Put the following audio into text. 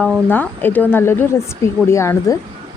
ഏറ്റവും നല്ലൊരു റെസിപ്പി കൂടിയാണിത്.